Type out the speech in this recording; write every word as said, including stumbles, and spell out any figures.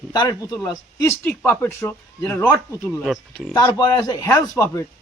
তারের পুতুল নাচ, stick puppet show, যেটা রড পুতুল নাচ, রড পুতুল নাচ। তারপরে আছে হ্যান্ডস পাপেট।